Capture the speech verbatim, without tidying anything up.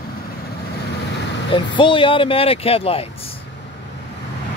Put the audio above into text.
And fully automatic headlights.